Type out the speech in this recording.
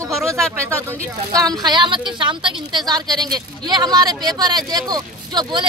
भरोसा पैसा दूंगी तो हम क़यामत की शाम तक इंतजार करेंगे। ये हमारे पेपर है, देखो जो बोले।